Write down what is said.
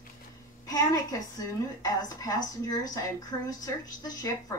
Panic ensued as passengers and crew searched the ship for